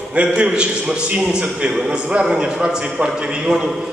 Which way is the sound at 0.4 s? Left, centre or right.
Right.